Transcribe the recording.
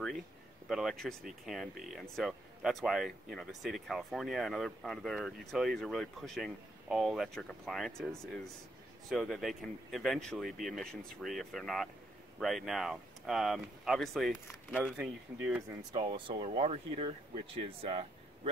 Free, but electricity can be. And so that's why, the state of California and other utilities are really pushing all electric appliances, is so that they can eventually be emissions free if they're not right now. Obviously, another thing you can do is install a solar water heater, which is